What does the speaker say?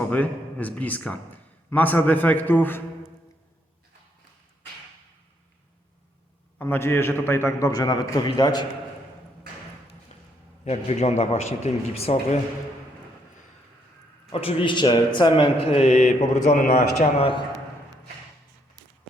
Z bliska. Masa defektów. Mam nadzieję, że tutaj tak dobrze nawet to widać. Jak wygląda właśnie tynk gipsowy. Oczywiście cement pobrudzony na ścianach.